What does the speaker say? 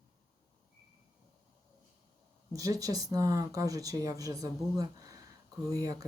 Вже, чесно кажучи, я вже забула, коли я